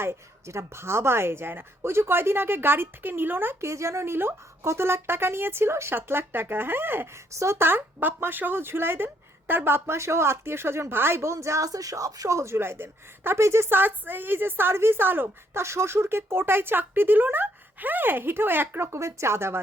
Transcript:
যেটা ভাবাই যায় না। ওই যে কয়দিন আগে গাড়ির থেকে নিল না, কে যেন নিল, কত লাখ টাকা নিয়েছিল, 7 লাখ টাকা। হ্যাঁ, সো তার বাপ মা সহ ঝুলাই দেন, তার বাপ মা সহ আত্মীয় স্বজন ভাই বোন যা আছে সব সহ ঝুলাই দেন। তারপরে এই যে সার্ভিস আলম, তার শ্বশুরকে কোটায় চাকরি দিল না, হ্যাঁ, এটাও একরকমের চাঁদাবাজি।